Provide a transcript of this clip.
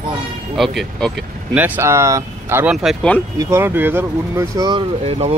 Okay, next R15খন। এইখনৰ 2019ৰ।